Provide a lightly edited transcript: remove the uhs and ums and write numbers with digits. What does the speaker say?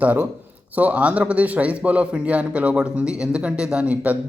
So Andhra Pradesh rice bowl of India అని పిలువబడుతుంది, ఎందుకంటే దాని పెద్ద.